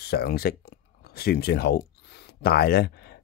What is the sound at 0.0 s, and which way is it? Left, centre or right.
Speech, left.